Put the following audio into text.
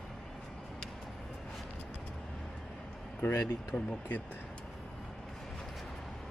GReddy Turbo Kit.